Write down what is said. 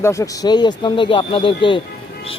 দর্শক, সেই স্থান থেকে আপনাদেরকে।